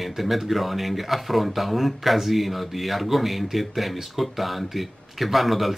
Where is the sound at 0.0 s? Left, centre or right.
Centre.